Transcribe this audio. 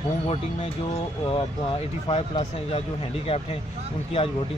Home voting में जो 85 plus हैं या जो हैंडीकैप्ड हैं, उनकी आज वोटिंग।